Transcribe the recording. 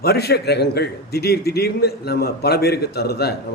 வருஷ கிரகங்கள் திடீர் திடீர்னு நம்ம பல பேருக்கு தர்றதை நம்ம